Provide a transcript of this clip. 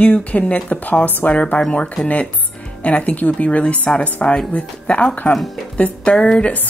You can knit the Paw sweater by Moreca Knits, and I think you would be really satisfied with the outcome. The third